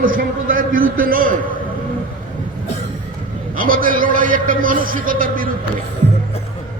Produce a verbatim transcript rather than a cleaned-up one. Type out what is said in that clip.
সম্প্রদায়ের বিরুদ্ধে নয়। আমাদের লড়াই একটা মানসিকতার বিরুদ্ধে।